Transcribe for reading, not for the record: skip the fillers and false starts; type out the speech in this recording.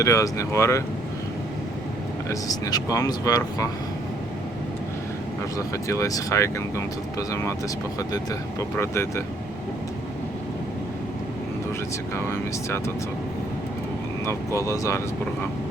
Серйозні гори зі сніжком зверху. Аж захотілося хайкінгом тут позайматись, походити, побродити. Дуже цікаві місця тут навколо Зальцбурга.